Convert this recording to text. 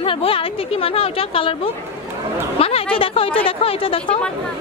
মানহার বই আরেকটা কি মানহা, ওইটা কালার বুক। মানহা এটা দেখো, এটা দেখো, এটা দেখো।